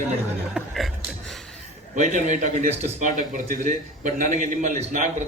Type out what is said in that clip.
White and white ಹಾಕೊಂಡು ಎಷ್ಟು smart ಆಗಿ ಬರ್ತಿದ್ರಿ. ಬಟ್ ನನಗೆ ನಿಮ್ಮಲ್ಲಿ ಸ್ನಾಗ್.